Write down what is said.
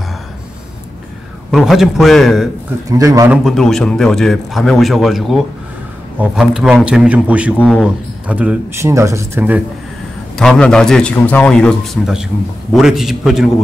오늘 화진포에 굉장히 많은 분들 오셨는데 어제 밤에 오셔가지고 밤투망 재미 좀 보시고 다들 신이 나셨을 텐데 다음날 낮에 지금 상황이 이렇습니다. 지금 모래 뒤집혀지는 거.